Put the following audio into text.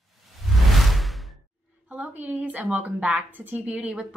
Hello beauties, and welcome back to Tea Beauty with